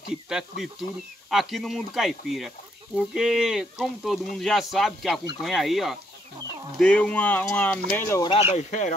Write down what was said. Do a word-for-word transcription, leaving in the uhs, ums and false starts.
Arquiteto de tudo aqui no mundo caipira. Porque, como todo mundo já sabe, que acompanha aí, ó, deu uma, uma melhorada geral.